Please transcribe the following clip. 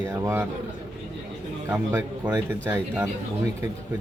আবার কামব্যাক করাইতে চায়, তার ভূমিকা কি?